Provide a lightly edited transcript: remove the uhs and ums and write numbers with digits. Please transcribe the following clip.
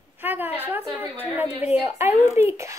Hi guys, welcome back to another video. I will be